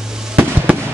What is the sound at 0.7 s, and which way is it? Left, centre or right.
Fireworks, right.